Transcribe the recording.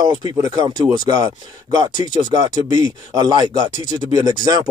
People to come to us, God. God, teach us, God, to be a light. God, teach us to be an example.